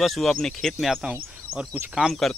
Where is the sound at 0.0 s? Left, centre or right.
Centre.